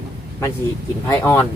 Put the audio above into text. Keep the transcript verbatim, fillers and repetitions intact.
มันสิกินไผ่อ่อน